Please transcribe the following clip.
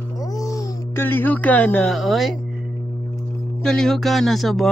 Kalihukan na, oy. Kalihukan na sa.